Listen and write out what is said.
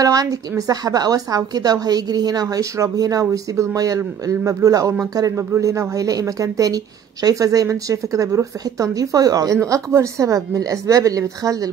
لو عندك مساحة بقى واسعة وكده، وهيجري هنا وهيشرب هنا ويسيب المية المبلوله أو المنكر المبلول هنا، وهيلاقي مكان تاني. شايفه زي ما انت شايفه كده بيروح في حتة نظيفة يقعد. لأنه أكبر سبب من الأسباب اللي بتخلي.